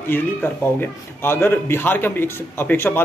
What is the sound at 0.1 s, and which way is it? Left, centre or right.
A man's voice, left.